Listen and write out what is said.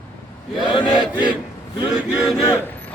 Yönetim sürgünü.